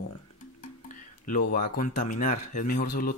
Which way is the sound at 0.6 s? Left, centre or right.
Left.